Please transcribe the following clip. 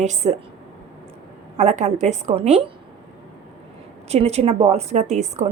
Minutes అలా కలిపేసుకొని చిన్న చిన్న బాల్స్గా తీసుకొని.